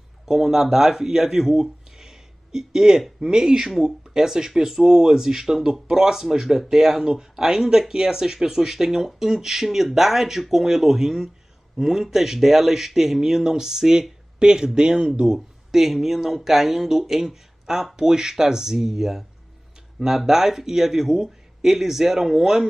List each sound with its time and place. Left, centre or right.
0.2 s speech: centre